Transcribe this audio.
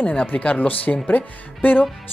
En aplicarlo siempre, pero